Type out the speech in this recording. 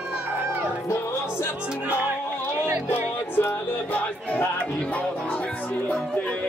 No scepter, no more televised. Happy for the gypsy day.